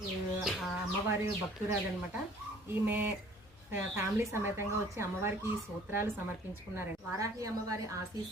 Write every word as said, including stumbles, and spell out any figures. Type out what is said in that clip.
ఆ అమ్మవారి భక్తురాలన్నమాట. ఈమె ఫ్యామిలీ సమేతంగా వచ్చి అమ్మవారికి ఈ సూత్రాలు సమర్పించుకున్నారండి. వారాహి అమ్మవారి ఆశీస్సు.